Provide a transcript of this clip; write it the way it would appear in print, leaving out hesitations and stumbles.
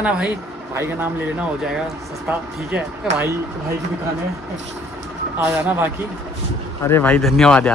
ना भाई, भाई का नाम ले लेना, हो जाएगा सस्ता, ठीक है भाई। भाई की दुकान है, आ जाना बाकी। अरे भाई धन्यवाद यार।